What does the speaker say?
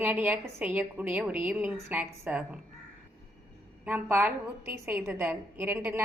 உடனடியாக செய்யக்கூடிய ஒரு ஈவினிங் ஸ்நாக்ஸ் ஆகும். நாம் பால் ஊற்றி செய்ததால் 2 நாள்.